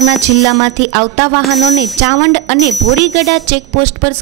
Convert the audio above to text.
જિલ્લામાંથી આવતા વાહનોને ચાવંડ અને ભોરીગડા ચેકપોસ્ટ પર.